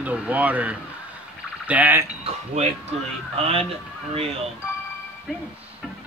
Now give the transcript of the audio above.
The water that quickly. Unreal. Finish.